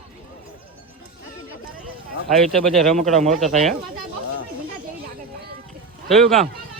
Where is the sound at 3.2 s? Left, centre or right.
Centre.